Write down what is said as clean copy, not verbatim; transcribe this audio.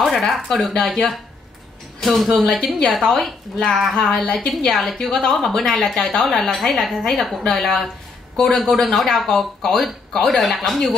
Rồi đó, coi được đời chưa? Thường thường là 9 giờ tối là 9 giờ là chưa có tối, mà bữa nay là trời tối là thấy là cuộc đời là cô đơn, cô đơn nỗi đau, cõi cõi đời lạc lõng như.